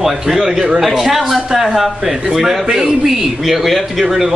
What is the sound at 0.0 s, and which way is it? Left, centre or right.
A man's voice, centre.